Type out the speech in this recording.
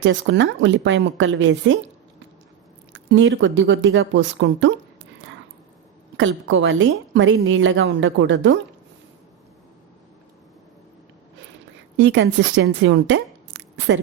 చేసుకున్న ఉల్లిపాయ ముక్కలు వేసి నీరు కొద్ది కొద్దిగా పోసుకుంటూ కలుపుకోవాలి. మరి నీళ్ళగా ఉండకూడదు. ఈ కన్సిస్టెన్సీ ఉంటే.